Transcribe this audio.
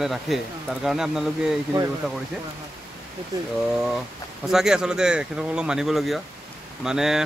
ৰাখে, তাৰ কাৰণে আপোনালোকে এইখিনি ব্যৱস্থা কৰিছে। হয়, সেইটোৱে। তো সঁচাকৈ আচলতে তেখেতসকলক মানিবলগীয়া মানে।